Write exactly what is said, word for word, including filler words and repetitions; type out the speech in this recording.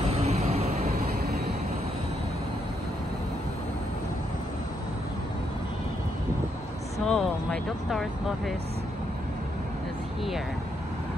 So, my doctor's office is here.